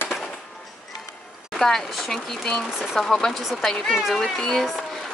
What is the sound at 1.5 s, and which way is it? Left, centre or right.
Speech, centre.